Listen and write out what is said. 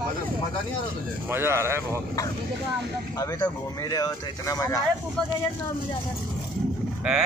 मजा नहीं आ रहा तुझे? मजा आ रहा है बहुत। अभी तो घूम ही रहे हो तो इतना मजा। हमारे फूफा के साथ मजा आता है।